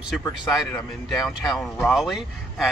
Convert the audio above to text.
Super excited. I'm in downtown Raleigh at